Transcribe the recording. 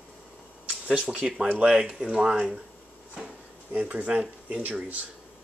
This will keep my leg in line and prevent injuries.